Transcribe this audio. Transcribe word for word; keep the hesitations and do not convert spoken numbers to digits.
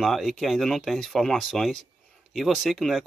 E que ainda não tem informações. E você que não é